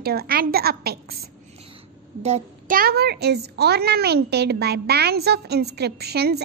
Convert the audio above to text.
At the apex. The tower is ornamented by bands of inscriptions.